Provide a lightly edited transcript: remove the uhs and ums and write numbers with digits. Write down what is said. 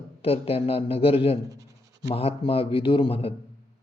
तर त्यांना नगरजन महात्मा विदुर म्हणत.